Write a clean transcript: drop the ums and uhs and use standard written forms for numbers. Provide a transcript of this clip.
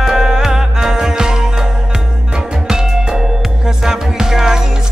'Cause Africa is